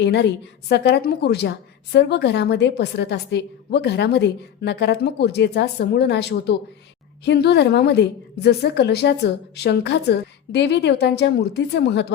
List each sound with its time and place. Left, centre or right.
0.0 s a woman's voice: left